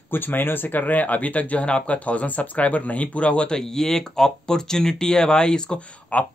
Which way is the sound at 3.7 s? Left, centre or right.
Centre.